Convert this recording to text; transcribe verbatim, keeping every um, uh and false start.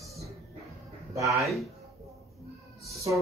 By.